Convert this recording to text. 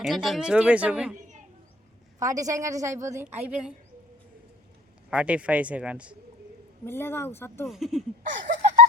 ఎంత ఉంది? చూపి చూపి. 40 సెకండ్స్ అయిపోయింది. 45 సెకండ్స్. మెల్లగా సత్తు.